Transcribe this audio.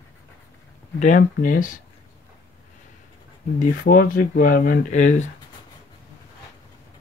dampness. The fourth requirement is